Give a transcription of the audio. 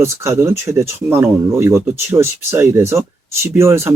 카드는 최대 1,000만 원으로 이것도 7월 14일에서 12월